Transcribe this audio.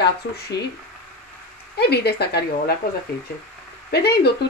Ragazzo uscì e vide sta carriola. Cosa fece? Vedendo tutti